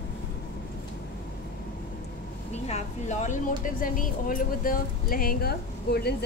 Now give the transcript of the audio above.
We have floral motifs అండి all over the lehenga, golden.